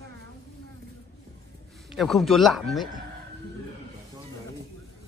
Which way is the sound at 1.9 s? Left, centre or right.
Centre.